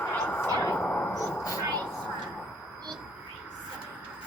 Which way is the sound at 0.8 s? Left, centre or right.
Left.